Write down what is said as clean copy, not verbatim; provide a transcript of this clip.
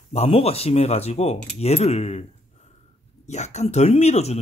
마모가 심해가지고 얘를 약간 덜 밀어주는.